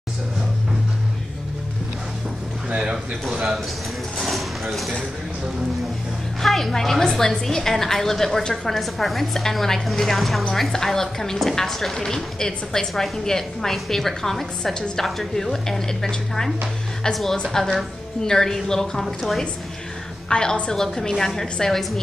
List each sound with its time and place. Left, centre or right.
2.8 s speech: centre
4.2 s a sound: centre
6.4 s a woman's voice: centre
15.0 s a woman's voice: centre
20.2 s a woman's voice: left